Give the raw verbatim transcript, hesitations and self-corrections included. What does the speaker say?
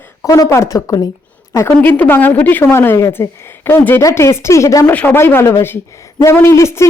কোনো পার্থক্য নেই। এখন কিন্তু বাঙাল ঘটি সমান হয়ে গেছে, কারণ যেটা টেস্টি সেটা আমরা সবাই ভালোবাসি। যেমন ইলিশ।